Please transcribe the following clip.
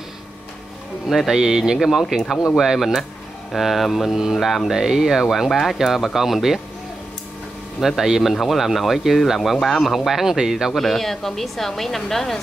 Nói tại vì những cái món truyền thống ở quê mình á, mình làm để quảng bá cho bà con mình biết. Nói tại vì mình không có làm nổi, chứ làm quảng bá mà không bán thì đâu có được. Con biết sao mấy năm đó.